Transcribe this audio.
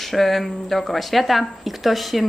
dookoła świata i ktoś